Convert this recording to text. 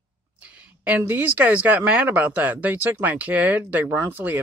And these guys got mad about that. They took my kid. They wrongfully